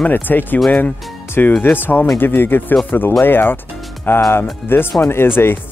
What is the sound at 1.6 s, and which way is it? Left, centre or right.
Speech, left.